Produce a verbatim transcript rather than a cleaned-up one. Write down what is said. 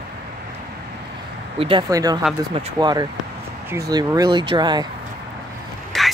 We definitely don't have this much water. It's usually really dry. Guys,